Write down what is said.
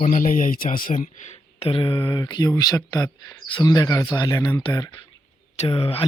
कोणाला यायचं असेल तर येऊ शकतात संध्याकाळचं आल्यानंतर.